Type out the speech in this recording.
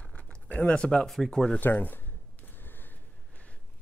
And that's about 3/4 turn.